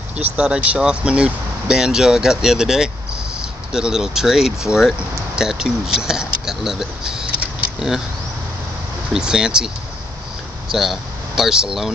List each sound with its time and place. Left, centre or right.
0.4 s speech: centre
9.1 s speech: centre
10.7 s speech: centre